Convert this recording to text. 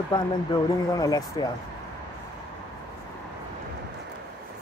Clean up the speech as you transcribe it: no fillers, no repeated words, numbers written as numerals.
Abandoned buildings on the left here.